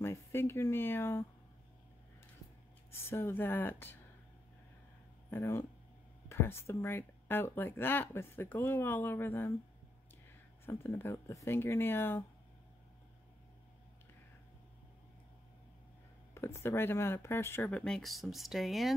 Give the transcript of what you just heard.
My fingernail so that I don't press them right out like that with the glue all over them. Something about the fingernail puts the right amount of pressure but makes them stay in.